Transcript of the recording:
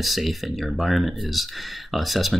Safe and your environment is assessment.